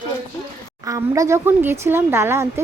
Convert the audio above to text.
আমরা যখন গেছিলাম ডালা আনতে।